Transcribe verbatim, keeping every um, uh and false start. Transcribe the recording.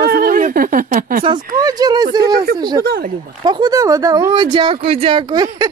Соскучилась у вас уже. Похудала, Люба. Похудала, да? О, дякую, дякую.